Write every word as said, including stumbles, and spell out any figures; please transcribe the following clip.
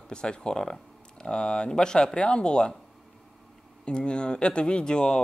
Писать хорроры. Небольшая преамбула. Это видео.